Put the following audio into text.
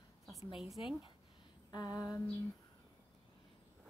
That's amazing.